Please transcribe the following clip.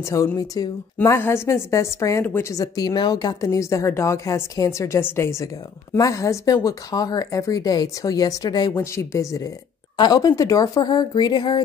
Told me to. My husband's best friend, which is a female, got the news that her dog has cancer just days ago. My husband would call her every day till yesterday when she visited. I opened the door for her, greeted her.